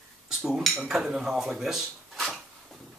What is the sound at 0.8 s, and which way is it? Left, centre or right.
Speech, centre.